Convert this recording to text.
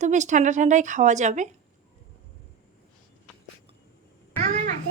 তো বেশ ঠান্ডা ঠান্ডাই খাওয়া যাবে। আমার মাথায়।